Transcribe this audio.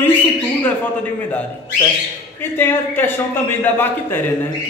Isso tudo é falta de umidade, certo? E tem a questão também da bactéria, né?